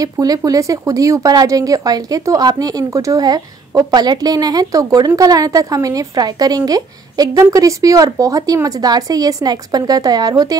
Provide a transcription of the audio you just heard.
ये फूले फूले से खुद ही ऊपर आ जाएंगे ऑयल के। तो आपने इनको जो है वो पलट लेना है। तो गोल्डन कलर आने तक हम इन्हें फ्राई करेंगे। एकदम क्रिस्पी और बहुत ही मज़ेदार से ये स्नैक्स बनकर तैयार होते हैं।